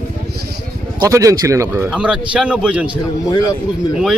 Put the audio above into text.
কতজন ছিলেন আপনারা? আমরা 96 জন ছিলাম, মহিলা পুরুষ মিলে।